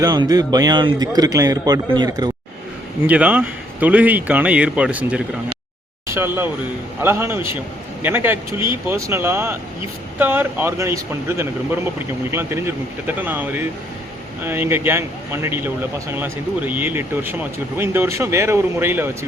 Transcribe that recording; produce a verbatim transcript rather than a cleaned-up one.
தான் வந்து பயான் திக்ருக்கெலாம் ஏற்பாடு பண்ணியிருக்கிற, இங்கே தான் தொழுகைக்கான ஏற்பாடு செஞ்சுருக்கிறாங்க. இன்ஷா ஒரு அழகான விஷயம். எனக்கு ஆக்சுவலி பர்சனலாக இஃப்தார் ஆர்கனைஸ் பண்ணுறது எனக்கு ரொம்ப ரொம்ப பிடிக்கும். உங்களுக்குலாம் தெரிஞ்சிருக்கும். கிட்டத்தட்ட நான் ஒரு எங்கள் கேங் மண்ணடியில் உள்ள பசங்கள்லாம் சேர்ந்து ஒரு ஏழு எட்டு வருஷமாக வச்சுக்கிட்டு இருக்கோம். இந்த வருஷம் வேறு ஒரு முறையில் வச்சு.